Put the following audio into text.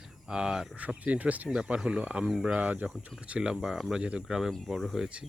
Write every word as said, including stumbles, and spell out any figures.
আর সবচেয়ে ইন্টারেস্টিং ব্যাপার হলো, আমরা যখন ছোট ছিলাম বা আমরা যেহেতু গ্রামে বড় হয়েছি।